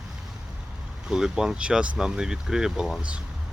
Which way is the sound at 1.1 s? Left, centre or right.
Centre.